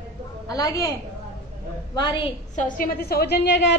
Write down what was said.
అలాగే వారి శ్రీమతి సౌజన్య గారు.